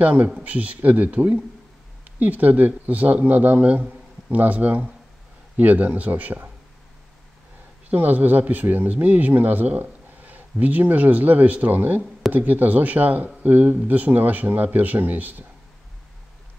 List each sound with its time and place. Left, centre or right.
0.0 s speech: right
7.9 s speech: right